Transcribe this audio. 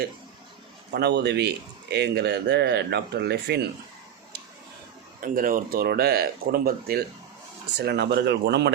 பண உதவிங்கிறத டாக்டர் லெஃபின்ங்கிற ஒருத்தரோட குடும்பத்தில் சில நபர்கள்.